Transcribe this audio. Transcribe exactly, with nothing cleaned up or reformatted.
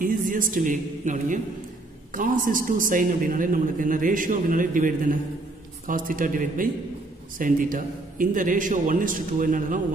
Easiest வே கவனிங்க. Cos is to sign அப்படின்னாலே நம்மளுக்கு என்ன ரேஷியோ அப்படின்னாலே டிவைட் தானே. Cos theta divide by sine theta. இந்த ratio one is to two என்ன எழுதலாம்?